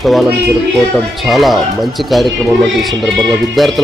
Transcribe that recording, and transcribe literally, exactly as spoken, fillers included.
ఉత్సవాలను జరుపుకోవటం చాలా మంచి కార్యక్రమం అంటూ ఈ సందర్భంగా విద్యార్థుల.